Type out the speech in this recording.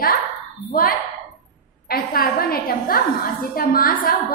1 carbon atom का मास, जितना mass of.